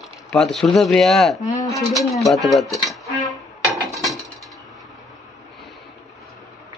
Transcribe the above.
பார்த்து சுடுதா பிரியா? சுடுதுங்க. பார்த்து பார்த்து.